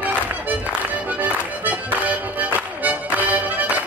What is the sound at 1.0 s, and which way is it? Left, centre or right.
Music, centre.